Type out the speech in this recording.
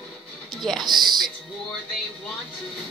Yes. If it's war they want,